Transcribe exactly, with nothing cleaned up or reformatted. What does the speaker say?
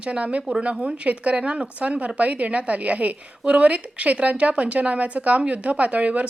पंचनामे पूर्ण होऊन शेतकऱ्यांना नुकसान भरपाई देण्यात आली आहे. उर्वरित क्षेत्रांच्या पंचनाम्याचं काम युद्धपातळीवर.